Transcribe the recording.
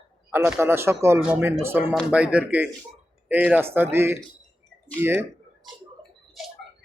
আল্লাহ তাআলা সকল মমিন মুসলমান ভাইদেরকে এই রাস্তা দিয়ে গিয়ে।